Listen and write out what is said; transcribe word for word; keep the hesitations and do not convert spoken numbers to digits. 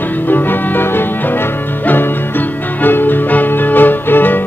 (no speech)